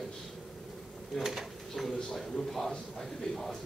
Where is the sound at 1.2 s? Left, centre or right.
Centre.